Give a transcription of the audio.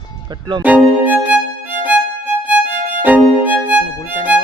કેટલો ભૂલતા નહીં.